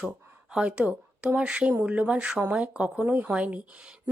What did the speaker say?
হয়তো তোমার সেই মূল্যবান সময় কখনোই হয়নি।